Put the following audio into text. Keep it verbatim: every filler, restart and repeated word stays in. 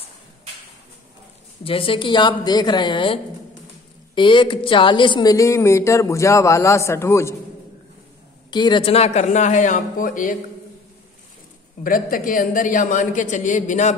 जैसे कि आप देख रहे हैं, एक चालीस मिलीमीटर भुजा वाला षट्भुज की रचना करना है आपको एक वृत्त के अंदर, या मान के चलिए बिना।